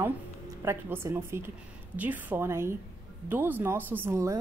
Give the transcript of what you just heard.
Para que você não fique de fora aí dos nossos